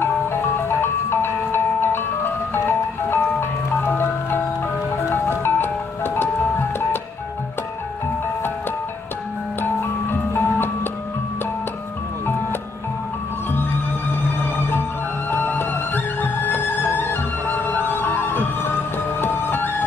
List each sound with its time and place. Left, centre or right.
0.0 s music: left
10.3 s music: left
15.3 s music: left